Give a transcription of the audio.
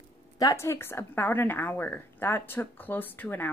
That takes about an hour. That took close to an hour.